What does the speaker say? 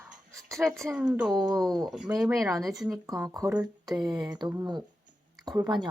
스트레칭도 매일매일 안 해주니까 걸을 때 너무 골반이